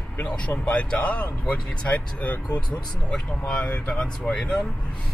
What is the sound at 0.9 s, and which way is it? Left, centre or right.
Speech, left.